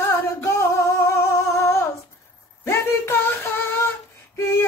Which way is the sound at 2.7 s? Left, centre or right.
Left.